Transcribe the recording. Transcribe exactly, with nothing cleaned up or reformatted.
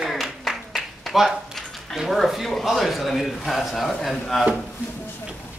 But there were a few others that I needed to pass out, and um,